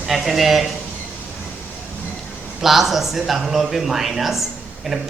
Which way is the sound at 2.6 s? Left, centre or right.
Centre.